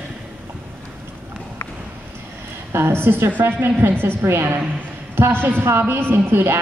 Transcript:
Sister Freshman Princess Brianna. Tasha's hobbies include